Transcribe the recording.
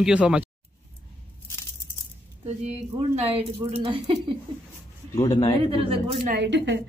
You so much. तो जी good night, good night. Good night. मेरी तरफ से गुड नाइट।